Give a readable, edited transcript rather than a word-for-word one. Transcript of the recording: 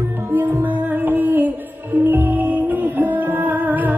ยังไม่ หนี ห่า